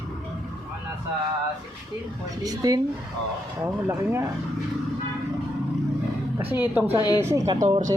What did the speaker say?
Mga nasa 16, 14. 16? Oo. Oh, malaki nga. Kasi itong sa SC, 14.